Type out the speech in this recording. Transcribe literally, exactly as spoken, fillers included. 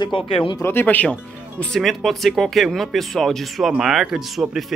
Qualquer um. Pronto aí, Paixão. O cimento pode ser qualquer uma, pessoal, de sua marca, de sua preferência.